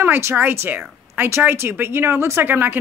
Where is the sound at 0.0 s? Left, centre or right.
Right.